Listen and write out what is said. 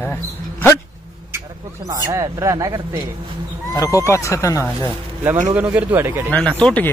हट। अरे कुछ ना है, डरा ना करते। अरे को पाछे तो ना आ जाए। ले मनु के नु गिर तू अड़े केड़े। ना, ना, टूट गए।